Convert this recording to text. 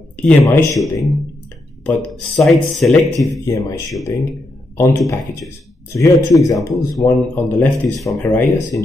EMI shielding, but site-selective EMI shielding onto packages. So here are two examples. One on the left is from Heraeus in